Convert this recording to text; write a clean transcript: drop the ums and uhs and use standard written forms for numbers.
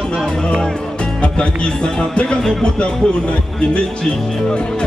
Atangisaka teka nokuta mpona kelechi.